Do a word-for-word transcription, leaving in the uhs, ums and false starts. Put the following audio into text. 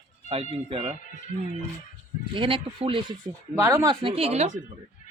থাইপিং পেয়ারা। হুম, এখানে একটা ফুল এসেছে। বারো মাস নাকি এগুলো? বারো মাসই ধরে।